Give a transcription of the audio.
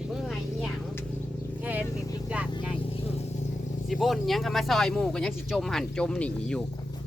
เมื่อยอิหยัง แขนมีพิการใหญ่ สิบ่นหยังก็มาซอยหมู่ก็ยังสิจมหันจมหนีอยู่